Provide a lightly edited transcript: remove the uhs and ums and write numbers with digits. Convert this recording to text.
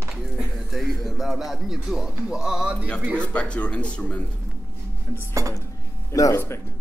You have to respect your instrument. And destroy it. In No. respect.